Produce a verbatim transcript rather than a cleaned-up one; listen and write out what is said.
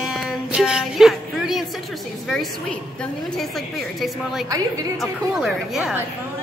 And uh, yeah, fruity and citrusy. It's very sweet. Doesn't even taste like beer. It tastes more like Are you videotaping a cooler. Yeah.